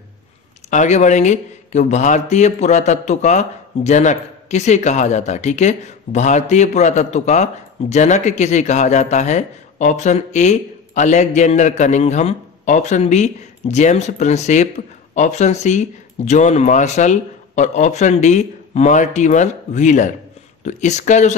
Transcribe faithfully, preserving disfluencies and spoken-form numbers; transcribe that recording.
आगे बढ़ेंगे कि भारतीय पुरातत्व का जनक किसे कहा जाता है। ठीक है, भारतीय पुरातत्व का जनक किसे कहा जाता है? Option A Alexander Cunningham, option B James Prinsep, option C John Marshall और option D Mortimer wheeler. तो इसका जो